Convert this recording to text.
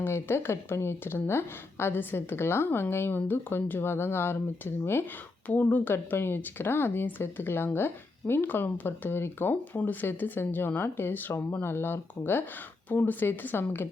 வெங்காயத்தை கட் பண்ணி வச்சுருந்தேன், அது சேர்த்துக்கலாம். வெங்காயம் வந்து கொஞ்சம் வதங்க ஆரம்பித்ததுமே பூண்டும் கட் பண்ணி வச்சுக்கிறேன், அதையும் சேர்த்துக்கலாங்க. மீன் குழம்பு பொறுத்த வரைக்கும் பூண்டு சேர்த்து செஞ்சோன்னா டேஸ்ட் ரொம்ப நல்லா இருக்குங்க. பூண்டு சேர்த்து சமைக்கிறது.